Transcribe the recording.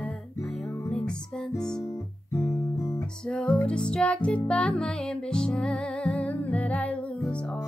At my own expense. So distracted by my ambition that I lose all.